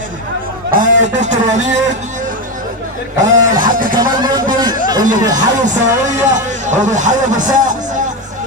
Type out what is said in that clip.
دكتور وليد، الحاج كمال مندي اللي بيحيي الثانوية وبيحيي بساق.